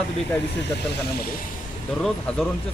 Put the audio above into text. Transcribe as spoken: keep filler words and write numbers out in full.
बेकायदेशीर कत्तलखान्यामध्ये दररोज हजारोंचे.